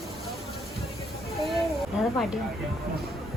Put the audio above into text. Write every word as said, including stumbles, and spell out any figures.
दादा पाठी.